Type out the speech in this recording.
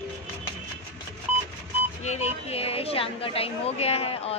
ये देखिए शाम का टाइम हो गया है और।